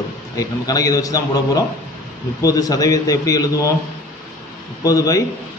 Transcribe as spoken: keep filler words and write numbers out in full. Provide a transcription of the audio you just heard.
Right, நம்ம கணக்கு இதை வச்சு தான் போட போகிறோம். முப்பது சதவீதத்தை எப்படி எழுதுவோம்? முப்பது பை.